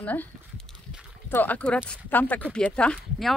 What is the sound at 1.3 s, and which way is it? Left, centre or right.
Speech, left.